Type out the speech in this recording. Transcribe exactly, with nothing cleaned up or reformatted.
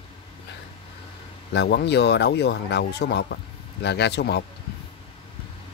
Là quấn vô đấu vô hàng đầu số một là ra số một.